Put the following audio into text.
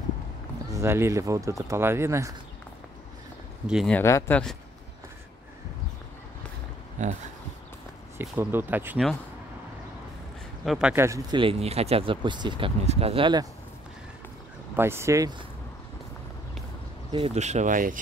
Залили воду до половины. Генератор. Секунду уточню. Ну, пока жители не хотят запустить, как мне сказали. Бассейн и душевая.